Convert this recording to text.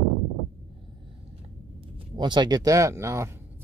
Once I get that, now